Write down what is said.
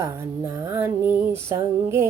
કાનાની સંગે.